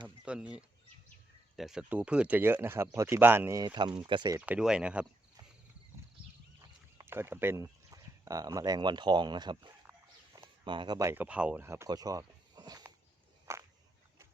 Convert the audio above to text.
ครับต้นนี้ แต่ศัตรูพืชจะเยอะนะครับ เพราะที่บ้านนี้ทำเกษตรไปด้วยนะครับ ก็จะเป็น แมลงวันทองนะครับ มาก็ใบกะเพรานะครับเขาชอบ